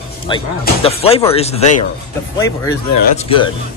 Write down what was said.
Like, the flavor is there. The flavor is there. That's good.